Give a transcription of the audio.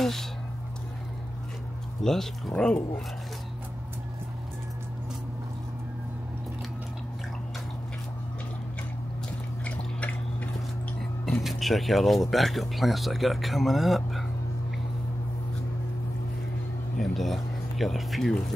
Let's grow. Check out all the backup plants I got coming up. And got a few